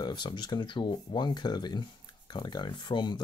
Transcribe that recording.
So I'm just going to draw one curve in, kind of going from the